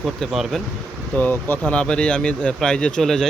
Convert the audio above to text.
করতে পারবেন। তো কথা না বাড়িয়ে আমি প্রাইজে চলে যাই।